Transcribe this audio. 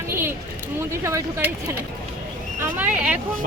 আমি মন্ত্রিসভায় ঢোকার ইচ্ছা নেই আমার এখন।